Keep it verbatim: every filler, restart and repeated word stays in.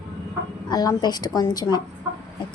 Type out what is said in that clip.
అల్లం పేస్ట్ కొంచెమే.